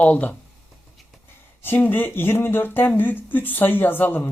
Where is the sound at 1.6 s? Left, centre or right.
Left.